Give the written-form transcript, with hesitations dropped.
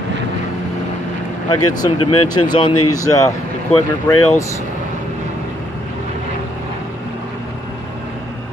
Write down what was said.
I get some dimensions on these equipment rails.